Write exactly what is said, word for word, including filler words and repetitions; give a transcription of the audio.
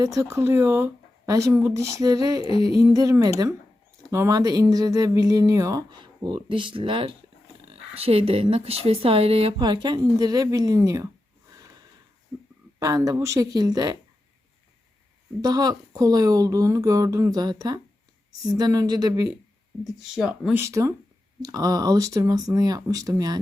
Takılıyor. Ben şimdi bu dişleri indirmedim. Normalde indirebiliniyor. Bu dişliler şeyde nakış vesaire yaparken indirebiliniyor. Ben de bu şekilde daha kolay olduğunu gördüm zaten. Sizden önce de bir dikiş yapmıştım. Alıştırmasını yapmıştım yani.